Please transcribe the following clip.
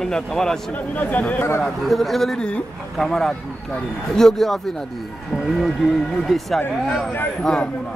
Kamara Abdul Karim. I xili di? Kamara Abdul Karim. Ɲoge xa fe na di? Bon, ɲoge sade mu na, kubɛ mu na.